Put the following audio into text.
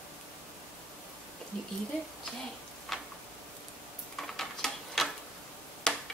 Can you eat it? Jay. Jay.